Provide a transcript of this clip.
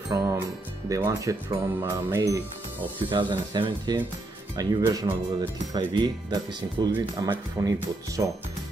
They launched it from May of 2017, a new version of the T5e that is included a microphone input. So